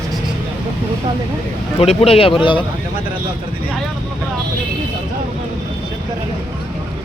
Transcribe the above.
थोडे पुढे घ्या बरं दादा.